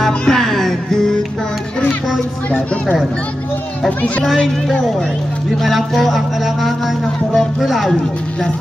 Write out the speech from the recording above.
Bang! Good for 3 points by Botono. Official 9-4. 5 lang po ang kalamangan ng Purok Nulawi. Last